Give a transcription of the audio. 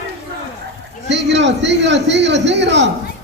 சீக்கிரம் சீக்கிரம் சீக்கிரம் சீக்கிரம்.